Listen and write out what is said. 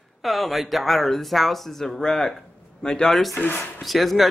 Oh, my daughter, this house is a wreck. My daughter says she hasn't got